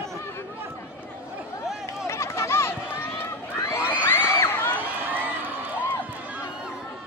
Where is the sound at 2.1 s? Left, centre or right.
Left.